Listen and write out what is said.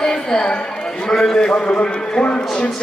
잉글랜드의 감독은 폴 심슨.